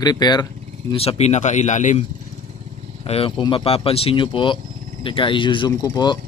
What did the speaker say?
Repair dun sa pinakailalim. Ayun, kung mapapansin nyo po, teka, i-zoom ko po.